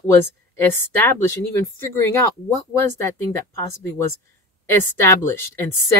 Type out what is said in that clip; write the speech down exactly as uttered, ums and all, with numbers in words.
Was established, and even figuring out what was that thing that possibly was established and set.